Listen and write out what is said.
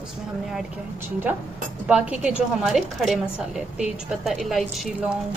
उसमें हमने ऐड किया है जीरा। बाकी के जो हमारे खड़े मसाले, तेज पत्ता, इलायची, लौंग,